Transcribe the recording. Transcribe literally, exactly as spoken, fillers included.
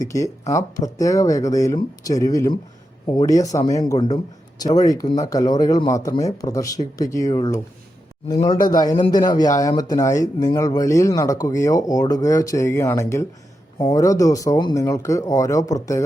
ആ പ്രത്യേക വേഗതയിലും ചെരിവിലും ഓടിയ സമയം കൊണ്ടും ചെലവഴിക്കുന്ന കലോറികൾ മാത്രമേ പ്രദർശിപ്പിക്കുകയുള്ളൂ. നിങ്ങളുടെ ദൈനംദിന വ്യായാമത്തിനായി നിങ്ങൾ വെളിയിൽ നടക്കുകയോ ഓടുകയോ ചെയ്യുകയാണെങ്കിൽ, ഓരോ ദിവസവും നിങ്ങൾക്ക് ഓരോ പ്രത്യേക.